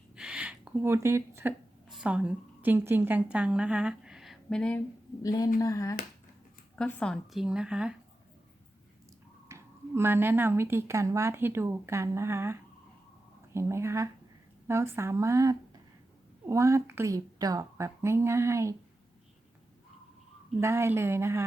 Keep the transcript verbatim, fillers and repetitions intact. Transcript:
ครูนี่ สอนจริงๆจังๆนะคะ ไม่ได้เล่นนะคะ ก็สอนจริงนะคะ มาแนะนำวิธีการวาดให้ดูกันนะคะ เห็นไหมคะ เราสามารถ วาดกลีบดอกแบบง่ายๆ ได้เลยนะคะ